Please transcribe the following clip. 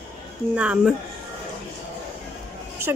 Nam.